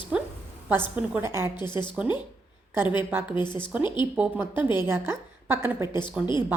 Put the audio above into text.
Spoon పసుపును కూడా add చేసేసుకొని కరివేపాకు వేసేసుకొని ఈ పోపు మొత్తం వేగాక పక్కన పెట్టేసుకోండి. ఇది.